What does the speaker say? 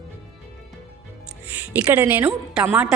ఇక్కడ నేను టమాటా